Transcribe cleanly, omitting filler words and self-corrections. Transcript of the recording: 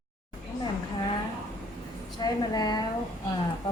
น้องแหม่มคะ ใช้มาแล้วประ